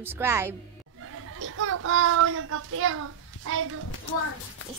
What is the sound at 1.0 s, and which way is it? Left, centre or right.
A child's voice, right.